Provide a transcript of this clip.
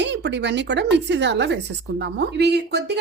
ఇప్పుడు ఇవన్నీ కూడా మిక్సీ జార్లో వేసేసుకుందాము. ఇవి కొద్దిగా.